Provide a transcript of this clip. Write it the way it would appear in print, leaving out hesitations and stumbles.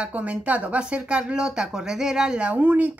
Comentado, va a ser Carlota Corredera la única.